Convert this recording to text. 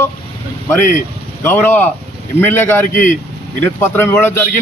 మరి గౌరవ ఎమ్మెల్యే గారికి వినతి పత్రం ఇవ్వడం జరిగింది.